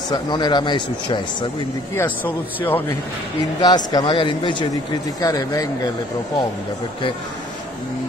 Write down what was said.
Non era mai successa, quindi chi ha soluzioni in tasca magari invece di criticare venga e le proponga, perché